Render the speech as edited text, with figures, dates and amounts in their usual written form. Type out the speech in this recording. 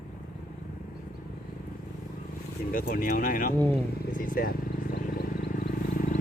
กินกับข้าวเหนียวหน่อยเนาะ คือสิแซ่บสองคน